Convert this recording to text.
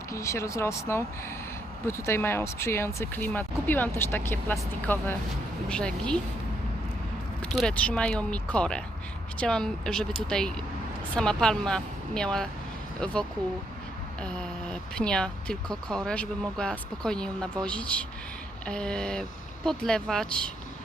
I się rozrosną, bo tutaj mają sprzyjający klimat. Kupiłam też takie plastikowe brzegi, które trzymają mi korę. Chciałam, żeby tutaj sama palma miała wokół pnia tylko korę, żeby mogła spokojnie ją nawozić, podlewać.